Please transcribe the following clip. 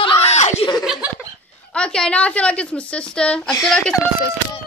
Okay, now I feel like it's my sister. I feel like it's my sister.